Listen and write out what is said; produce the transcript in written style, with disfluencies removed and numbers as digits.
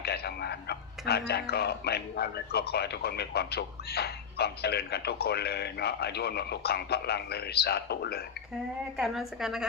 ใจทำงานเนาะ ค่ะ อาจารย์ก็ไม่มีอะไรก็ขอให้ทุกคนมีความสุข ความเจริญกันทุกคนเลยเนาะอายุวัณโณสุขังพลังเลยสาธุเลย ค่ะกราบนมัสการนะคะ